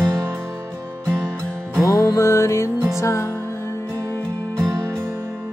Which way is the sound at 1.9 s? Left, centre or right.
Left.